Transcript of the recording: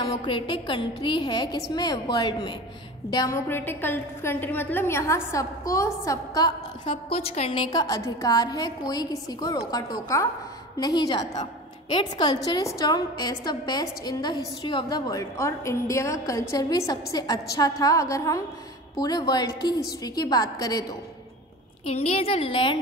Democratic country है किसमें? World में। डेमोक्रेटिक कंट्री मतलब यहाँ सबको सबका सब कुछ करने का अधिकार है, कोई किसी को रोका टोका नहीं जाता। Its culture is termed as the best in the history of the world. और इंडिया का कल्चर भी सबसे अच्छा था अगर हम पूरे वर्ल्ड की हिस्ट्री की बात करें तो। India is a land।